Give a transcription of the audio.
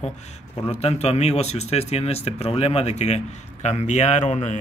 Por lo tanto, amigos, si ustedes tienen este problema de que cambiaron